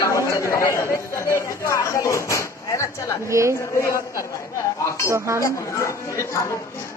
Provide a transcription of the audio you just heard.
ये तो हम।